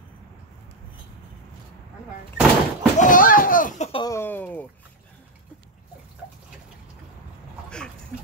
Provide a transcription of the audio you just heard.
Coronavirus. Oh!